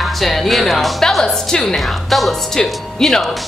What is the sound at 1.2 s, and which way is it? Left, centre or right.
A woman's voice, centre.